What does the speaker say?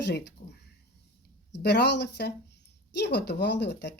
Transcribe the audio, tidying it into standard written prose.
Житку. Збиралося і готували отаке.